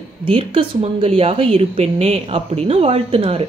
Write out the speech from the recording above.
தீர்க்க சுமங்கலியாக இருப்பெண்ணே அப்படின்னு வாழ்த்தினாரு.